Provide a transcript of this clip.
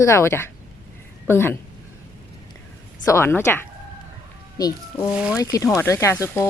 คือเก่าจ้ะ เบิ่งหั่น สะออนเนาะจ้ะ นี่ โอ้ย คิดฮอดเด้อจ้าสุค